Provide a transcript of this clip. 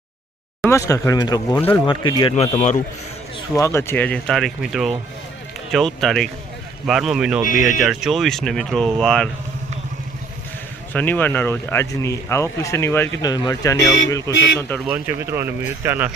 નમસ્કાર ખેડૂત મિત્રો, ગોંડલ માર્કેટ યાર્ડમાં તમારું સ્વાગત છે. આજે તારીખ મિત્રો 14 તારીખ, 12મો મહિનો 2024ને મિત્રો વાર શનિવારના રોજ આજની આવક વિશેની વાત કરીએ તો મરચાની આવક બિલકુલ સ્વતંત્ર બંધ છે મિત્રો, અને મરચાના.